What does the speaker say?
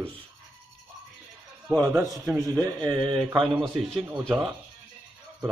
Bu arada sütümüzü de kaynaması için ocağa.